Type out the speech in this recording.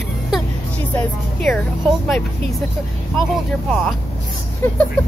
She says, here, hold my piece. I'll hold your paw.